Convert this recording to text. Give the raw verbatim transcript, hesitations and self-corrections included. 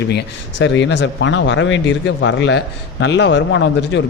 Sir என்ன sir பணம் வர வேண்டியிருக்கு, வரல, நல்லா வருமானம் வந்துருச்சு, ஒரு.